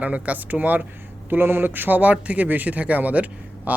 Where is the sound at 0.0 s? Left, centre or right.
Right.